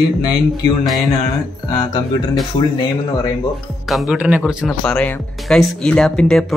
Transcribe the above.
9Q9 ആണ് കമ്പ്യൂട്ടറിന്റെ full name എന്ന് പറയുമ്പോൾ. കമ്പ്യൂട്ടറിനെ കുറിച്ചൊന്ന് പറയാം ഗൈസ്. ഈ ലാപ്പിന്റെ.